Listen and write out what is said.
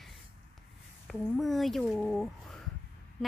ถุงมืออยู่